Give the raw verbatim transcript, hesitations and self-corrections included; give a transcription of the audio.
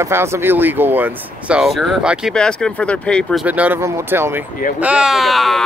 I found some illegal ones. So sure. I keep asking them for their papers, but none of them will tell me. Yeah, we definitely got